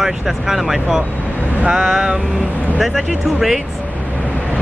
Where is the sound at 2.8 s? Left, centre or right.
Centre.